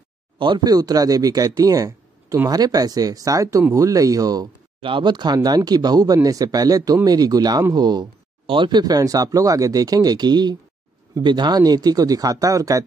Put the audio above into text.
और फिर उत्तरा देवी कहती हैं, तुम्हारे पैसे शायद तुम भूल रही हो, रावत खानदान की बहू बनने से पहले तुम मेरी गुलाम हो। और फिर फ्रेंड्स आप लोग आगे देखेंगे कि विधान नीति को दिखाता है और कहता।